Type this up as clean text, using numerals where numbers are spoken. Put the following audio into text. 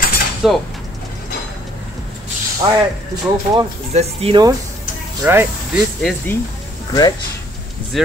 So I had to go for Zestino, right? This is the Gretsch